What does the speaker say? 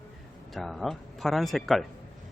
자, 파란 색깔.